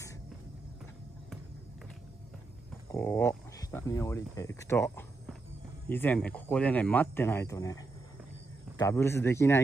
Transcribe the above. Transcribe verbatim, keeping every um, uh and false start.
ここを下に降りていくと、以前ね、ここでね、待ってないとね、ダブルスできない。